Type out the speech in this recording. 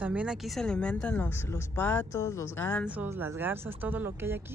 También aquí se alimentan los patos, los gansos, las garzas, todo lo que hay aquí.